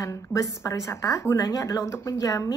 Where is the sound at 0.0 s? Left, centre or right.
Left.